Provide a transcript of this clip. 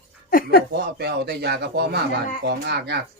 โรคกระเพาะ เอาไปเอาแต่ยากระเพาะมาบาดกองอากยาก